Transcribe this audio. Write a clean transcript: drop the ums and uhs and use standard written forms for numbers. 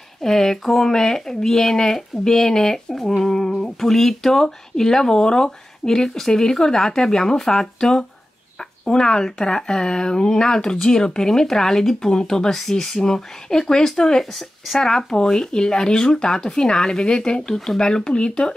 Come viene bene pulito il lavoro. Se vi ricordate, abbiamo fatto un altro giro perimetrale di punto bassissimo e questo sarà poi il risultato finale. Vedete, tutto bello pulito.